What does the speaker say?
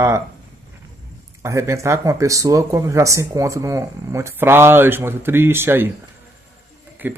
arrebentar com a pessoa quando já se encontra muito frágil, muito triste aí. Porque,